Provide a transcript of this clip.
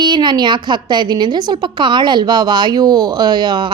ನಾನು ಯಾಕೆ ಹಾಕ್ತಾ ಇದ್ದೀನಿ ಅಂದರೆ ಸ್ವಲ್ಪ ಕಾಳಲ್ವಾ, ವಾಯು.